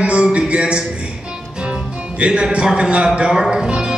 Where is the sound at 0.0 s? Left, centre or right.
Right.